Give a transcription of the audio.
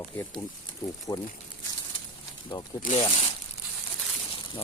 อกเห็ดถูกฝน ดอกเห็ดแรง